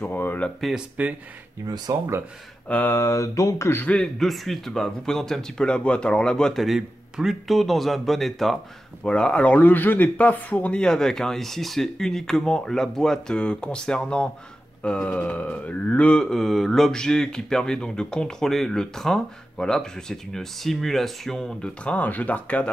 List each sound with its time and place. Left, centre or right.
0.0 s speech: left
0.6 s a man's voice: centre
1.9 s speech: right
2.7 s speech: left
3.0 s a sound: left
3.8 s speech: centre
4.2 s speech: centre
6.6 s a man's voice: centre
9.0 s speech: centre
16.2 s speech: centre; by 22.7 s left